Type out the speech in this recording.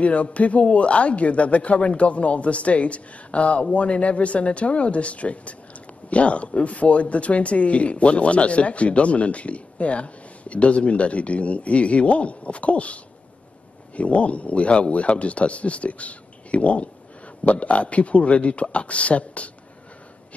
You know, people will argue that the current governor of the state won in every senatorial district. Yeah. For the 20 When I said predominantly, yeah, it doesn't mean that he didn't. He won, of course. He won. We have the statistics. He won. But are people ready to accept?